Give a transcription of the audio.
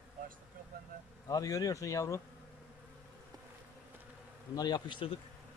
Başlık yok bende. Abi görüyorsun yavru. Bunları yapıştırdık.